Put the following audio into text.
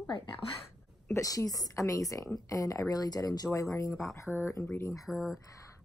Right now. But she's amazing, and I really did enjoy learning about her and reading her.